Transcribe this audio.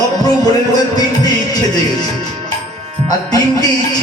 মহাপ্রভু মনের মধ্যে তিনটে ইচ্ছে জেগেছে, আর তিনটে ইচ্ছে।